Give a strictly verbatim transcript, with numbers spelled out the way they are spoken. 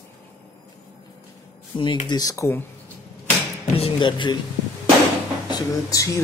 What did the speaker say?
Make this comb using that drill. So you three.